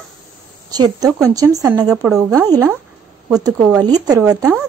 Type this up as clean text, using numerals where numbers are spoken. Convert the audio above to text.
చేత్తో కొంచెం సన్నగా పొడవుగా ఇలా ఒత్తుకోవాలి. తర్వాత